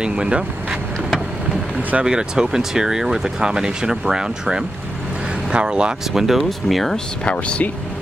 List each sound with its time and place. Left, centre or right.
0.0 s speech: centre
1.8 s speech: right
2.0 s speech: centre
6.2 s speech: centre
7.2 s speech: left